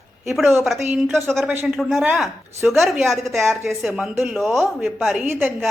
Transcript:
ఇప్పుడు ప్రతి ఇంట్లో షుగర్ పేషెంట్లు ఉన్నారా? షుగర్ వ్యాధికి తయారు చేసే మందుల్లో విపరీతంగా